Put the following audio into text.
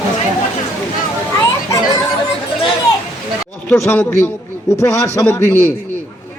বস্ত্র সামগ্রী, উপহার সামগ্রী নিয়ে।